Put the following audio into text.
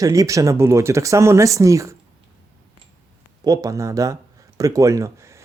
Ліпше на болоті. Так само на сніг. Опа-на, да? Прикольно.